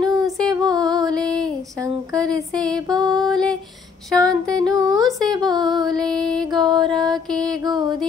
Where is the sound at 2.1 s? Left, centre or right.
Centre.